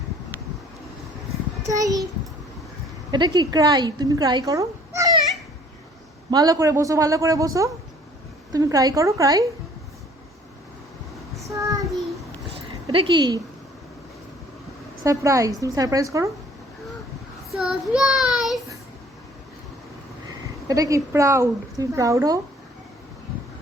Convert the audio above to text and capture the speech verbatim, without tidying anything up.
Sorry. এটা কি? Cry. তুমি ক্রাই করো। ভালো করে বসো, ভালো করে বসো। তুমি ক্রাই করো, ক্রাই। Sorry. এটা কি? সারপ্রাইজ। তুমি সারপ্রাইজ করো। Surprise. এটা কি? প্রাউড। তুমি প্রাউড হও।